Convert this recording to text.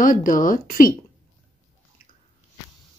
The tree.